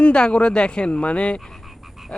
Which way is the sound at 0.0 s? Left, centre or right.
Left.